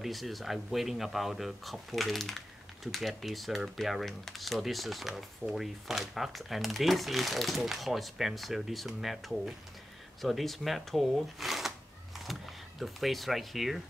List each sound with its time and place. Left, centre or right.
0.0 s speech: centre